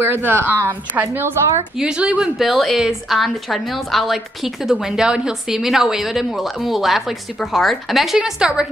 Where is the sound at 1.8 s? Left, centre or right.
Centre.